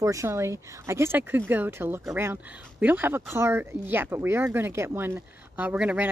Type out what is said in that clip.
Fortunately, I guess I could go to look around. We don't have a car yet, but we are going to get one. We're going to rent.